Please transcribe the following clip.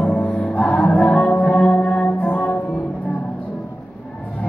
新たな旅立ち。